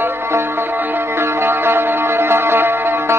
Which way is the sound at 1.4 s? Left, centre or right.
Right.